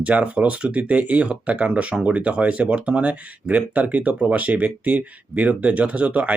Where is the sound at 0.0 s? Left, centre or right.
Right.